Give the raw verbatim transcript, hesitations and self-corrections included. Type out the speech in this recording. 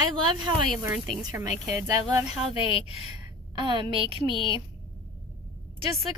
I love how I learn things from my kids. I love how they uh, make me just look.